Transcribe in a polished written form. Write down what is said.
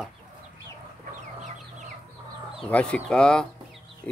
Vai ficar.